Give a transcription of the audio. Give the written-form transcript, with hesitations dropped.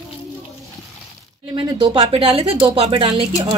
पहले मैंने 2 पापे डाले थे, 2 पापे डालने की और।